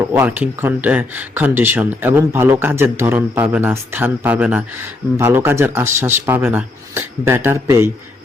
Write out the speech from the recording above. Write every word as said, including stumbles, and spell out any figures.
Working condition, এবং ভালো কাজের ধরন পাবে না, স্থান পাবে না, ভালো কাজের আশ্বাস পাবে না। Better pay.